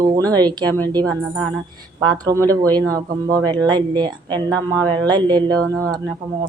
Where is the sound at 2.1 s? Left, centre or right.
Centre.